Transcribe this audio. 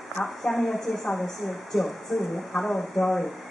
好，下面要介绍的是九之舞 Hello Dolly。